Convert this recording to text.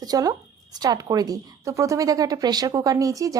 তো চলো স্টার্ট করে দিই। তো প্রথমে দেখো একটা প্রেশার কুকার নিয়েছি।